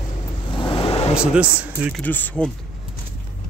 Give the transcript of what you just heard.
Mercedes 210.